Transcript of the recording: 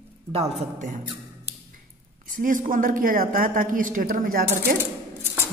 डाल सकते हैं। इसलिए इसको अंदर किया जाता है ताकि स्टेटर में जा करके।